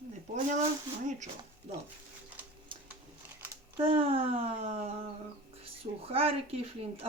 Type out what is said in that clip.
Не поняла? Ну нічого. Добре. Так, сухарики Флінт.